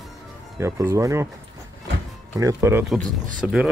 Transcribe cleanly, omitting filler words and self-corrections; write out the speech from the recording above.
Я позвоню. Мне пора тут собирать.